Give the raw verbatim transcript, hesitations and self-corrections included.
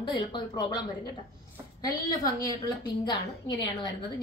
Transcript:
ചിലപ്പോൾ ഒരു പ്രോബ്ലം വരും കേട്ടോ. നല്ല ഭംഗിയായിട്ടുള്ള പിങ്കാണ്, ഇങ്ങനെയാണ് വരുന്നത്.